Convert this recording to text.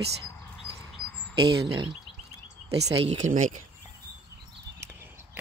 And they say you can make